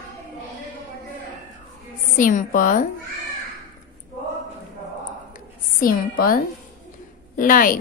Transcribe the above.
Simple Simple Life.